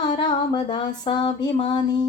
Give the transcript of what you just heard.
रामदासाभिमानी.